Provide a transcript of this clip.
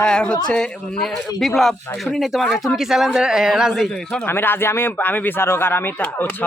হচ্ছে বিপ্লব, শুনি নাই তোমার কাছে, তুমি কি চ্যালেঞ্জ রাজি? আমি রাজি, আমি বিচারক আর আমি উৎসাহ।